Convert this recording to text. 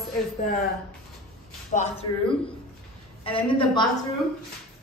Is the bathroom, and then in the bathroom